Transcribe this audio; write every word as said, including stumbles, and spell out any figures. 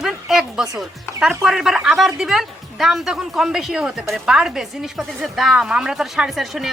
এক বছর, তারপরের বার আবার দিবেন, দাম তখন কম বেশিও হতে পারে, বাড়বে জিনিসপত্রের যে দাম। আমরা তো আর সাড়ে চারশো নিয়ে।